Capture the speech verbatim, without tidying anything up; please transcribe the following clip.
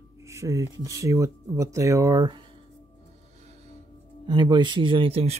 So you can see what, what they are. Anybody sees anything